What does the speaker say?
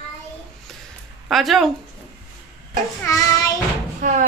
आ जाओ।